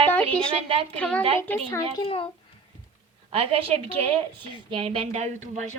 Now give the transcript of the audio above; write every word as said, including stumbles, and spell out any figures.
Green, Dark yeşil. Hemen dark green, dark Tamam, bekle, green ya. Sakin ol. Arkadaşlar, bir kere siz yani ben daha YouTube.